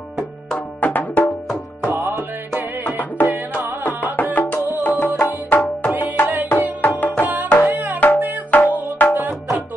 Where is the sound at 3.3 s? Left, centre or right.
Right.